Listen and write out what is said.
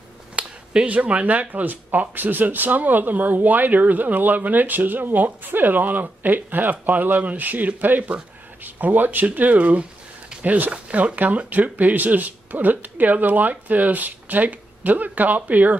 These are my necklace boxes, and some of them are wider than 11 inches and won't fit on an 8.5 by 11 sheet of paper. So what you do is it'll come in two pieces, put it together like this, take it to the copier.